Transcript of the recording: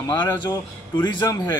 हमारा जो टूरिज्म है।